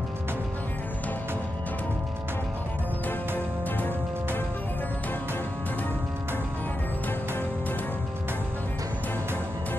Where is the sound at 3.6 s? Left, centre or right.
Left.